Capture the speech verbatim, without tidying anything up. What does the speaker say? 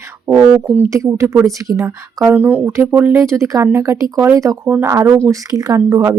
ও ঘুম থেকে উঠে পড়েছে কিনা, কারণ ও উঠে পড়লে যদি কান্নাকাটি করে তখন আরও মুশকিল কাণ্ড হবে।